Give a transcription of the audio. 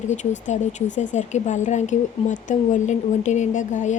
చూస్తాడు. చూసేసరికి బలరాంకి మొత్తం ఒంటి నిండా గాయాలు.